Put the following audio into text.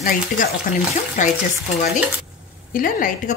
లైట్గా ఒక నిమిషం ఫ్రై చేసుకోవాలి. ఇలా లైట్గా